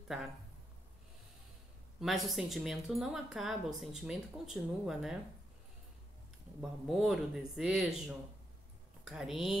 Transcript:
Mas o sentimento não acaba, o sentimento continua, né? O amor, o desejo, o carinho.